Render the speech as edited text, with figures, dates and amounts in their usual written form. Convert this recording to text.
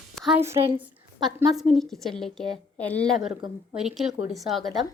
Hi friends, Padmas mini കിച്ചണിലേക്ക് എല്ലാവർക്കും ഒരിക്കൽ കൂടി സ്വാഗതം.